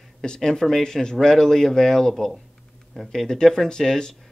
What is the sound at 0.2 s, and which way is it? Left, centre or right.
Speech, centre.